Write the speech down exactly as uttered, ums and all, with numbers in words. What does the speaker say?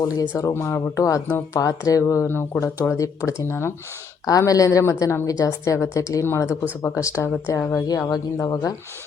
ಬೌಲ್ಗೆ ಸರ್ವ್ ಮಾಡಿಬಿಟ್ಟು ಅದನ್ನು ಪಾತ್ರೆಗೂ ಕೂಡ ತೊಳೆದಿಟ್ಬಿಡ್ತೀನಿ ನಾನು. ಆಮೇಲೆ ಅಂದರೆ ಮತ್ತೆ ನಮಗೆ ಜಾಸ್ತಿ ಆಗುತ್ತೆ, ಕ್ಲೀನ್ ಮಾಡೋದಕ್ಕೂ ಸ್ವಲ್ಪ ಕಷ್ಟ ಆಗುತ್ತೆ. ಹಾಗಾಗಿ ಆವಾಗಿಂದ ಅವಾಗ.